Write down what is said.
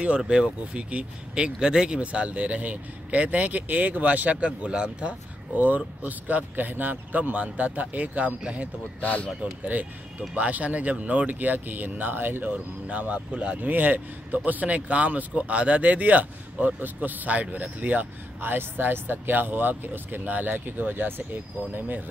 और बेवकूफ़ी की एक गधे की मिसाल दे रहे हैं। कहते हैं कि एक बादशाह का ग़ुलाम था और उसका कहना कम मानता था, एक काम कहें तो वो टाल मटोल करे। तो बादशाह ने जब नोट किया कि ये नाअहल और नामाकुल आदमी है, तो उसने काम उसको आधा दे दिया और उसको साइड में रख लिया। आहिस्ता आहिस्ता क्या हुआ कि उसके नालायकी की वजह से एक कोने में।